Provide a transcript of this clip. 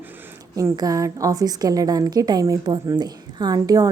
ఇంకా ఆఫీస్కి వెళ్ళడానికి టైం అయిపోతుంది. ఆంటీ.